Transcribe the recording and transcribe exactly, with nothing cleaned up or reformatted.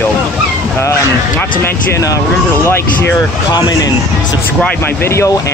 Um, not to mention, uh, remember to like, share, comment, and subscribe my video.